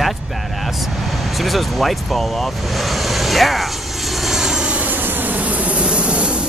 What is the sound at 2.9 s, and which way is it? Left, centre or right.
Vehicle, centre.